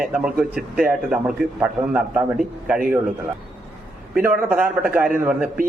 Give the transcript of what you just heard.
നമ്മൾക്ക് ചിട്ടയായിട്ട് നമ്മൾക്ക് പഠനം നടത്താൻ വേണ്ടി കഴിയുകയുള്ളൂ എന്നുള്ളതാണ്. പിന്നെ വളരെ പ്രധാനപ്പെട്ട കാര്യം എന്ന് പറയുന്നത്.